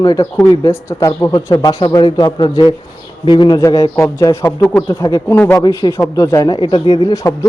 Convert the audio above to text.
এটা খুবই বেস্ট। তারপর হচ্ছে বাসা বাড়িতে আপনার যে বিভিন্ন জায়গায় কবজায় শব্দ করতে থাকে, কোনোভাবেই সেই শব্দ যায় না, এটা দিয়ে দিলে শব্দ।